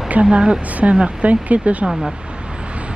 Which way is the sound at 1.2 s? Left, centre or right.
Right.